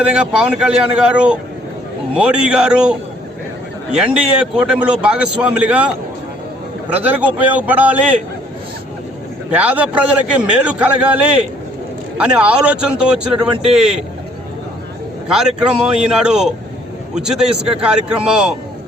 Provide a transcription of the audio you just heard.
విధంగా పవన్ కళ్యాణ్ గారు, మోడీ గారు ఎన్డీఏ కూటమిలో భాగస్వాములుగా ప్రజలకు ఉపయోగపడాలి, పేద ప్రజలకి మేలు కలగాలి అనే ఆలోచనతో వచ్చినటువంటి కార్యక్రమం ఈనాడు ఉచిత ఇసుక కార్యక్రమం.